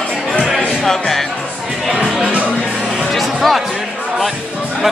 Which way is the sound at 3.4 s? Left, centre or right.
Centre.